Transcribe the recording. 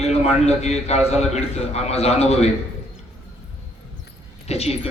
मांडलं की काळजाला भिडतं, हा माझा अनुभव आहे. त्याची.